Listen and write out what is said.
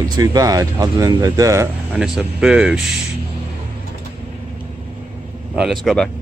Too bad, other than the dirt, and it's a bush. All right, let's go back.